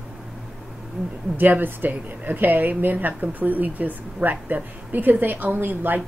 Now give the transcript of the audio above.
devastated, okay? Men have completely just wrecked them because they only like